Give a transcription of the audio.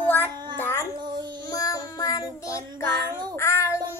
Dan memandikan Ali.